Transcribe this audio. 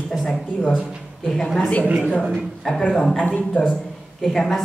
Activos que jamás se ha visto, perdón, adictos que jamás.